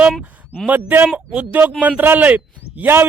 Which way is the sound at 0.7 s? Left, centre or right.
Right.